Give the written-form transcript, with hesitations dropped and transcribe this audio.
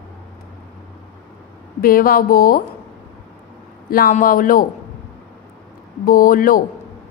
बे वाव बो, लाम वाव लो, बोलो।